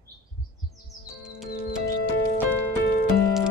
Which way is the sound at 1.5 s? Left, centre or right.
Left.